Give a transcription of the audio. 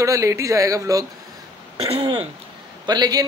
थोड़ा लेट ही जाएगा व्लॉग पर लेकिन।